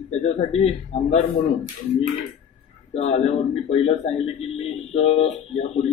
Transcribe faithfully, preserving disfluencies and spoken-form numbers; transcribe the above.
त्याच्यासाठी आमदार म्हणून मी इथं आल्यावर मी पहिलंच सांगितले की मी इथं यापूर्वी.